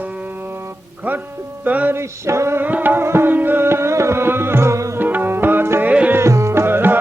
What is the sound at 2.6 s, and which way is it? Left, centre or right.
Tabla, right.